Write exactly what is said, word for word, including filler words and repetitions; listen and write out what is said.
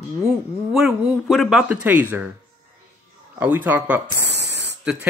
What, what, what about the taser? Are we talking about the